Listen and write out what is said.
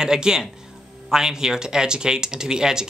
And again, I am here to educate and to be educated.